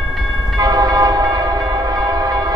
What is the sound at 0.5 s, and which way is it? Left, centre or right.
Train, right.